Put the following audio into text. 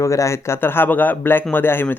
वगैरे आहेत का. तर हा बघा ब्लॅकमध्ये आहे.